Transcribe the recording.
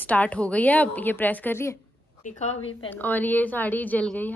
Start हो गई है, अब ये प्रेस कर रही है, दिखाओ भी पहनो। और ये साड़ी जल गई।